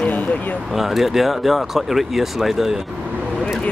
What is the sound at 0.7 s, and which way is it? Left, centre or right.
Speech, centre.